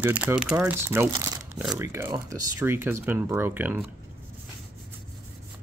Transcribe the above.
Good code cards? Nope. There we go. The streak has been broken.